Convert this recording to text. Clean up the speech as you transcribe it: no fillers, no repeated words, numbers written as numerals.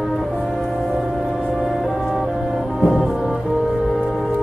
(no speech)